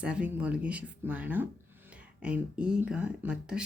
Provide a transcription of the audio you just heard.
Serving ಬೌಲ್ಗೆ shift ಮಾಡೋಣ. And ಈಗ ಮತ್ತಷ್ಟು.